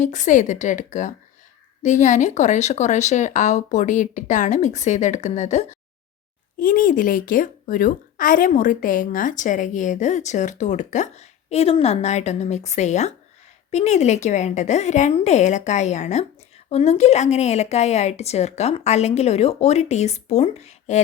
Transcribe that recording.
Mix ചെയ്തിട്ട് എടുക്കുക. ഇത് ഞാൻ കുറേശ്ശെ കുറേശ്ശെ ആ പൊടി ഇട്ടിട്ടാണ് മിക്സ് ചെയ്തെടുക്കുന്നത്. ഇനി ഇതിലേക്ക് ഒരു അരമുറി തേങ്ങ ചിരകിയത് ചേർത്ത് കൊടുക്കുക. ഇതും നന്നായിട്ടൊന്ന് മിക്സ് ചെയ്യുക. പിന്നെ ഇതിലേക്ക് വേണ്ടത് 2 ഏലക്കായാണ്. ഒന്നുകിൽ അങ്ങനെ ഏലക്കായായിട്ട് ചേർക്കാം, അല്ലെങ്കിൽ ഒരു ടീസ്പൂൺ.